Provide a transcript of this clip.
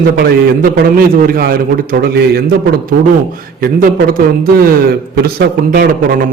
இந்த படம் எந்த படமே இது வரைக்கும் 1000 கோடி தொடலையே, எந்த படம் தொடும், எந்த படத்தை வந்து பெருசாக கொண்டாட போகிறோம் நம்ம.